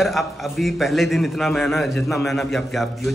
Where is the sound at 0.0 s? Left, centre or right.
Centre.